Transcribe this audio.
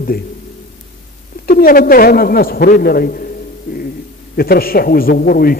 الدنيا ردوها ناس اخرين اللي راهي يترشح ويزور.